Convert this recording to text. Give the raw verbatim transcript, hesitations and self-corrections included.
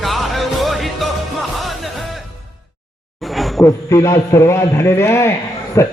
कुस्तीला सुरुवात झालेली आहे.